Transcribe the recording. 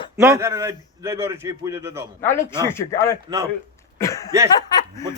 No. Ja zaraz zabiorę cię i pójdę do domu. No ale Krzysiek, ale... No. Wiesz, bo